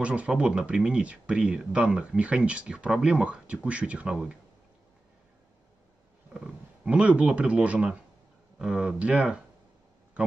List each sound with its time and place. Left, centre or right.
0.0 s speech: centre
6.3 s speech: centre